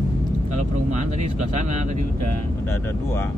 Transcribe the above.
Kalau perumahan tadi sebelah sana tadi udah. Udah ada dua.